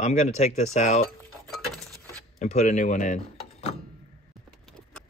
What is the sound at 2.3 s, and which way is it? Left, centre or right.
Speech, left.